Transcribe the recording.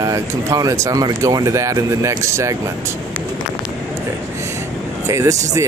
components. I'm going to go into that in the next segment. Okay, this is the